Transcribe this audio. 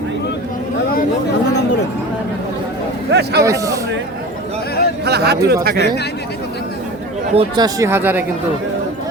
85,000-এ কিন্তু।